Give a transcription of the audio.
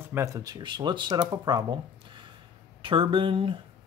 Methods here. So let's set up a problem. Turbine.